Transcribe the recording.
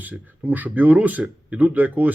Тому що білоруси йдуть до якогось.